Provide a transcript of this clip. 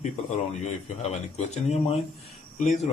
People around you. If you have any question in your mind, please.